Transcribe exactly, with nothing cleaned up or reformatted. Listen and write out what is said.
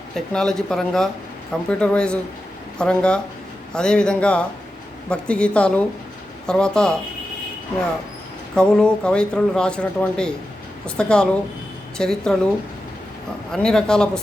Technology పరంగా, computer wise పరంగా, అదేవిధంగా భక్తి గీతాలు, తర్వాత కవులు కవయిత్రులు రాసినటువంటి పుస్తకాలు, చరిత్రలు, అన్ని రకాల.